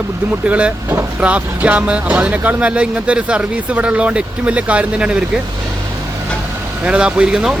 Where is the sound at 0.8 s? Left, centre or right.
Right.